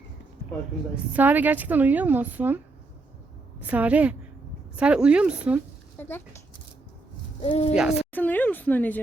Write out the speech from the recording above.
Farkındayım. Sare, gerçekten uyuyor musun? Sare. Sare, uyuyor musun? Evet. Ya sen uyuyor musun anneciğim?